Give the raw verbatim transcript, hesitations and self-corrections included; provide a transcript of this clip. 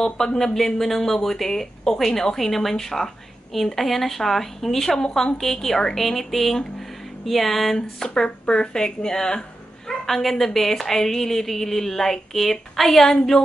Pag na-blend mo ng mabuti, okay na okay naman siya. And ayan na siya. Hindi siya mukhang cakey or anything. Yan. Super perfect niya. Ang ganda, best. I really, really like it. Ayan, glow.